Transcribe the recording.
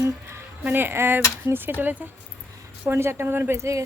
মানে নিচকে চলেছে, 3:45 মতন বেজে গেছে।